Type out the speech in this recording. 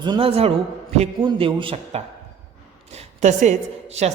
जुना झाडू फेकून देऊ शकता. तसेच.